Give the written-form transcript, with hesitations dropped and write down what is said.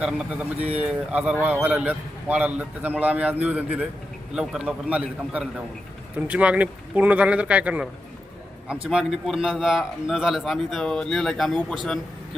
कारण त्याचा म्हणजे आजार व्हायला लागल्यात, वाढायला लागल्यात. त्याच्यामुळं आम्ही आज निवेदन दिलं, लवकर लवकर नालीचं काम करण्यात यावं म्हणून. तुमची मागणी पूर्ण झाल्यानंतर काय करणार? आमची मागणी पूर्ण न झाल्यास आम्ही इथं लिहिलं आहे की आम्ही उपोषण.